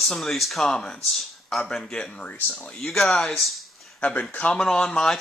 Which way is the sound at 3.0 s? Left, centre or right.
Centre.